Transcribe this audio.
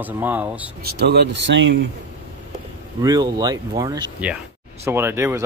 Miles. Still got the same real light varnish. Yeah. So what I did was